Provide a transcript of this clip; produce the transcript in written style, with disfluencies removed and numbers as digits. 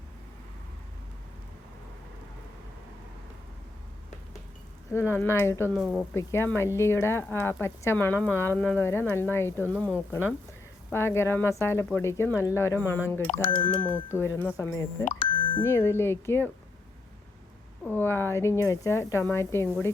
അത് നന്നായിട്ടൊന്ന് മൂപ്പിക്കുക. മല്ലിയുടെ ആ പച്ച മണം മാറുന്നത് വരെ നന്നായിട്ടൊന്ന് മൂക്കണം. അപ്പോൾ ആ ഗരം മസാല പൊടിക്ക് നല്ലൊരു മണം കിട്ടും അതൊന്ന് മൂത്ത് വരുന്ന സമയത്ത്. ഇനി ഇതിലേക്ക് അരിഞ്ഞു വെച്ച ടൊമാറ്റോയും കൂടി.